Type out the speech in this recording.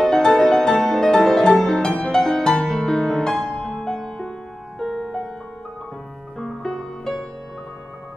(no speech)